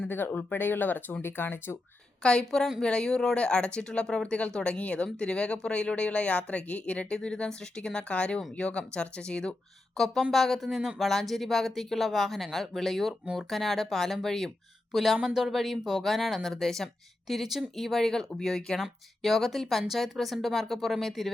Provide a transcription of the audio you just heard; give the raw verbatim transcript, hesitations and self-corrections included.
പ്രതിനിധികൾ ഉൾപ്പെടെയുള്ളവർ ചൂണ്ടിക്കാണിച്ചു. കൈപ്പുറം വിളയൂർ റോഡ് അടച്ചിട്ടുള്ള പ്രവൃത്തികൾ തുടങ്ങിയതും തിരുവേഗപ്പുറയിലൂടെയുള്ള യാത്രയ്ക്ക് ഇരട്ടി ദുരിതം സൃഷ്ടിക്കുന്ന കാര്യവും യോഗം ചർച്ച ചെയ്തു. കൊപ്പം ഭാഗത്തു നിന്നും വളാഞ്ചേരി ഭാഗത്തേക്കുള്ള വാഹനങ്ങൾ വിളയൂർ മൂർക്കനാട് പാലം വഴിയും പുലാമന്തോൾ വഴിയും പോകാനാണ് നിർദ്ദേശം. തിരിച്ചും ഈ വഴികൾ ഉപയോഗിക്കണം. യോഗത്തിൽ പഞ്ചായത്ത് പ്രസിഡന്റുമാർക്ക് പുറമെ.